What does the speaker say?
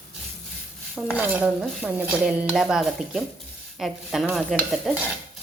ഒന്ന് അങ്ങോട്ടൊന്ന് മഞ്ഞൾപ്പൊടി എല്ലാ ഭാഗത്തേക്കും എത്തണം ഒക്കെ എടുത്തിട്ട്.